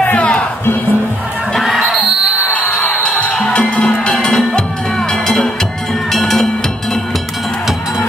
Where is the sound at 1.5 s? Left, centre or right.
Centre.